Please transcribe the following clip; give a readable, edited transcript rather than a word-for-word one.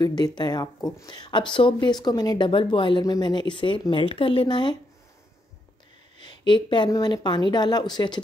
देता है आपको। अब सोप बेस को मैंने डबल बॉयलर में मैंने इसे मेल्ट कर लेना है। एक पैन में मैंने पानी डाला, उसे अच्छे।